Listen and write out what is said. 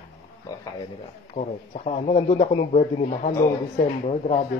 Baka kaya nila. Correct. Saka ano, nandun ako nung birthday ni Mahal noong December. Grabe.